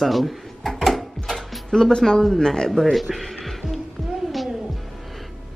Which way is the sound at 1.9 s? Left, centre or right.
Left.